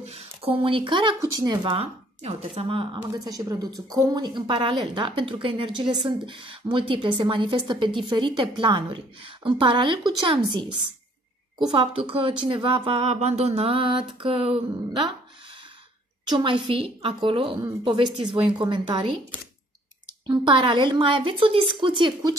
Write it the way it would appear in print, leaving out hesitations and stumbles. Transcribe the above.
Comunicarea cu cineva, ia uite, am agățat și brăduțul, în paralel, da? Pentru că energiile sunt multiple, se manifestă pe diferite planuri. În paralel cu ce am zis, cu faptul că cineva v-a abandonat, că, da? Ce-o mai fi acolo, povestiți voi în comentarii. În paralel mai aveți o discuție cu